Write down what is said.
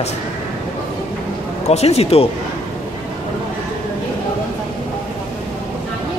Kosin situ.